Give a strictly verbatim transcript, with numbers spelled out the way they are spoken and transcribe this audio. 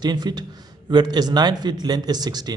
Feet, width is nine feet, length is sixteen.